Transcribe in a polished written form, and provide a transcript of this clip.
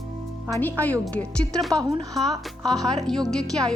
आणि अयोग्य. चित्र पाहून हा आहार योग्य की अयोग्य?